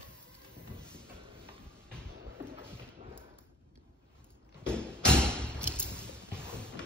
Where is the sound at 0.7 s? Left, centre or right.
Centre.